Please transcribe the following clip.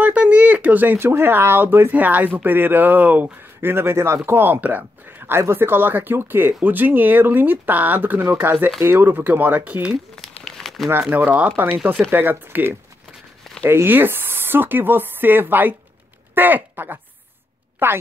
Porta-níquel, gente, R$1, R$2 no Pereirão, R$1,99, compra. Aí você coloca aqui o quê? O dinheiro limitado, que no meu caso é euro, porque eu moro aqui na Europa, né? Então você pega o quê? É isso que você vai ter pra gastar.